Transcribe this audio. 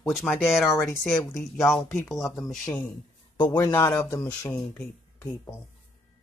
Which my dad already said, y'all are people of the machine. But we're not of the machine, people.